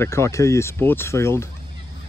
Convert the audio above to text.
The Kikuyu sports field.